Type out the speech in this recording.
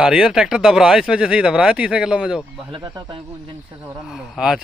अरे ये ट्रैक्टर दब रहा है, इस वजह से ही दब रहा है तीसरे किलो में जो हल्का सा कहीं को इंजन से हो रहा। अच्छा।